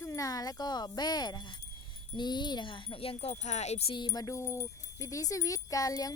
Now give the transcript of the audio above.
ทุ่งนาและก็แบ้นะคะ นี่นะคะนกเอี้ยงก็พา FC มาดูวิถีชีวิตการเลี้ยง